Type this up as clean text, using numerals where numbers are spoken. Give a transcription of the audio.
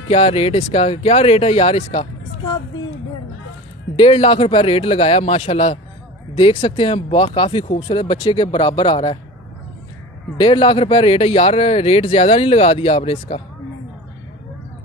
क्या रेट इसका, क्या रेट है यार इसका? इसका भी 1.5 लाख। 1.5 लाख रुपए रेट लगाया माशाल्लाह। देख सकते हैं, बहुत काफ़ी खूबसूरत, बच्चे के बराबर आ रहा है। 1.5 लाख रुपए रेट है यार, रेट ज़्यादा नहीं लगा दिया आपने इसका? नहीं।